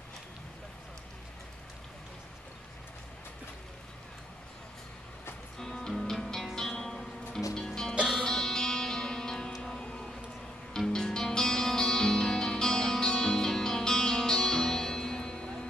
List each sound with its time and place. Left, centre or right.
5.6 s music: centre
7.9 s music: right
8.3 s music: centre